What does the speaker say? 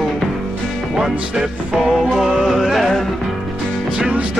One step forward and two steps.